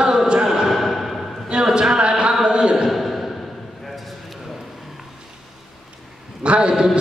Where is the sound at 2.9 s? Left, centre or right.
Centre.